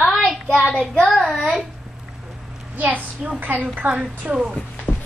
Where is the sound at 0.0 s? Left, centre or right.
Centre.